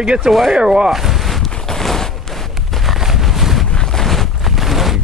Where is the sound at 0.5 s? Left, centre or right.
Centre.